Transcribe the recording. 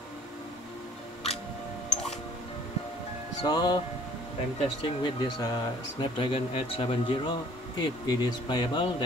So I'm testing with this Snapdragon 870. If it is playable,